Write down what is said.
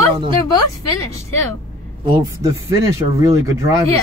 They're both Finnish too. Well, the Finnish are really good drivers.